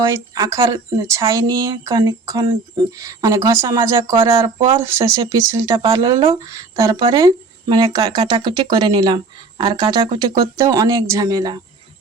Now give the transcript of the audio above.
ওই আখার ছাই নিয়ে খানিকক্ষণ মানে ঘষা মাজা করার পর শেষে পিছলটা পালালো, তারপরে মানে কাটাকুটি করে নিলাম। আর কাটাকুটি করতেও অনেক ঝামেলা।